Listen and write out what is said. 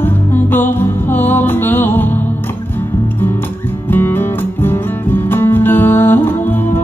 No. No.